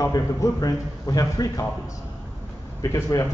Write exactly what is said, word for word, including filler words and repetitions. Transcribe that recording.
Copy of the blueprint, we have three copies because we have.